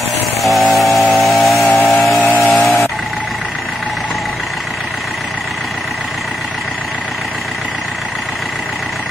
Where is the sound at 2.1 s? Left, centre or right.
Left.